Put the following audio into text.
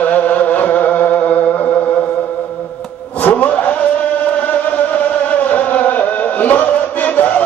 سبحان ربك.